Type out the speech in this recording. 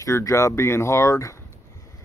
Your job being hard.